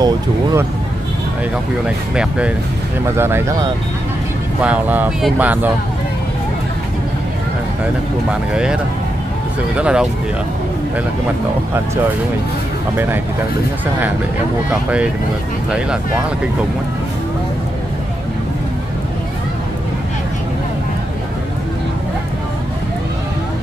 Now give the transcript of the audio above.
Tổ chủ luôn. Đây, góc view này cũng đẹp đây, nhưng mà giờ này chắc là vào là full bàn rồi. Đây, thấy là full bàn ghế hết rồi. Thực sự rất là đông. Thì đây là cái mật độ bàn trời của mình. Và bên này thì đang đứng xếp hàng để mua cà phê thì mọi người cũng thấy là quá là kinh khủng ấy.